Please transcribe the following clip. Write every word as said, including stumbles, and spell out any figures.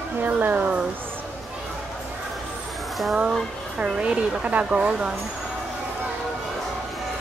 Pillows. So pretty. Look at that gold one.